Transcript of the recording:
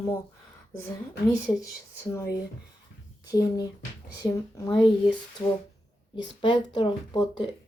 З місячної тіні сімейство Інспектора.